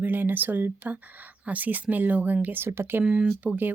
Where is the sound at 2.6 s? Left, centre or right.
Right.